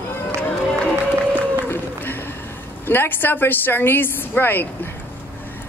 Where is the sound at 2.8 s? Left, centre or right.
Left.